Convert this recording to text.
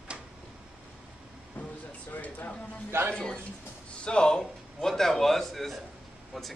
What was that story about? I don't Dinosaurs. understand. So, what that was is, once